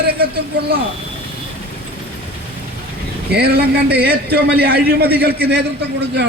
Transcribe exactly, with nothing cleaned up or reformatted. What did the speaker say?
രംഗത്തും കൊള്ള. കേരളം കണ്ട ഏറ്റവും വലിയ അഴിമതികൾക്ക് നേതൃത്വം കൊടുക്കുകയാണ്.